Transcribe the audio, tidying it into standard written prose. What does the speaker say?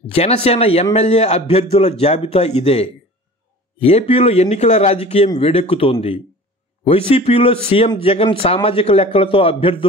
Janasena MLA అభ్యర్థుల జాబితా ఇదే. ఏపీలో ఎన్నికల రాజకీయం వేడెక్కుతోంది. వైసీపీలో సీఎం జగన్ సామాజిక లెక్కలతో అభ్యర్థుల